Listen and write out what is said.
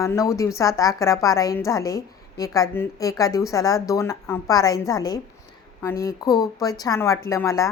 9 दिवसात 11 पारायण झाले. एका एका दिवसाला 2 पारायण झाले आणि खूप छान वाटलं मला.